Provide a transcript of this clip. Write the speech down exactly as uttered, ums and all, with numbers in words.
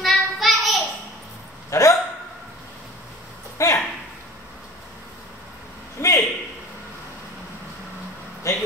Mang Faiz. 차렷! 해! 준비!